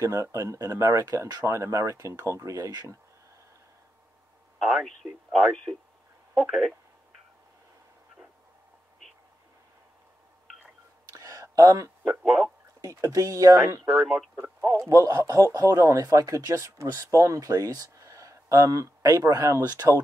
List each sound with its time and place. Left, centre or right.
0.0 s speech: right
4.6 s speech: centre
11.1 s a sound: right
12.1 s speech: centre
12.8 s speech: right
14.0 s speech: centre
14.8 s speech: right